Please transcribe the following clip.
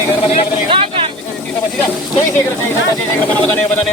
30 1 25 1 50.